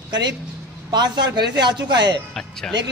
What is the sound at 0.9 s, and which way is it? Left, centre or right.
A man's voice, right.